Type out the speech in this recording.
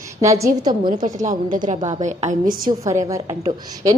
నా జీవితం మునుపటిలా ఉండదురా బాబాయ్, I miss you forever అంటూ.